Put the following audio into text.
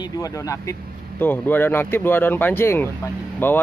Ini dua daun aktif. Tuh, dua daun aktif, dua daun pancing. Daun pancing. Bawa.